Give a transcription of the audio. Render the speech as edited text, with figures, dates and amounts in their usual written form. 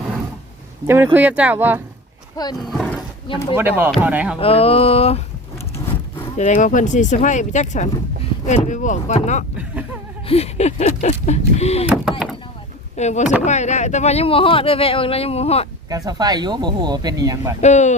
จะมาคุยกับเจ้าบ่ เพิ่นยัง บ่ได้บอกเขาได้เขา เออแสดงว่าเพิ่นสิสะพายไปจักสันเอิ้นไปบอกก่อนเนาะ เออบ่สะพายได้ แต่ว่ายังบ่ฮอดเด้อแวะเบิ่งแล้วยังบ่ฮอด การสะไฟอยู่บ่ฮู้ว่าเป็นอีหยังบัด เออ